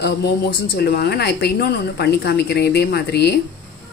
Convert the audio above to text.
மோமோஸ்ன்னு சொல்லுவாங்க. நான் இப்போ இன்னொன்று ஒன்று பண்ணி காமிக்கிறேன் இதே மாதிரியே.